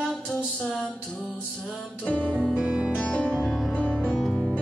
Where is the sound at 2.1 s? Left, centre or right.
Left.